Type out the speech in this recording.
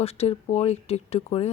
কষ্টের পর একটু একটু করে।